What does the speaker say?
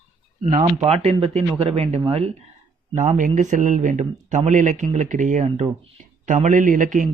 நாம் பாட்டின்பத்தை நுகர வேண்டுமெனில் நாம் எங்கு செல்லல் வேண்டும்? தமிழ் இலக்கியங்களுக்கிடையே அன்றோ? தமிழில் இலக்கியங்கள்.